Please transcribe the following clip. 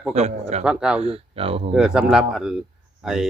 ผมก็ฟังข่าวอยู่ ครับผม สำหรับอันไอ้